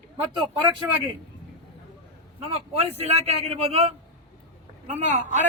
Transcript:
ಮತ್ತು ಪರೋಕ್ಷವಾಗಿ ನಮ್ಮ ಪೊಲೀಸ್ ಇಲಾಖೆ ಆಗಿರ್ಬೋದು, ನಮ್ಮ.